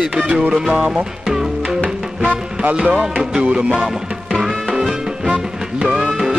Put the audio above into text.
Baby, do the mama. I love to do the mama. Love.